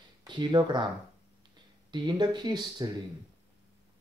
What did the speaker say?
Kilogramm, die in der Kiste liegen.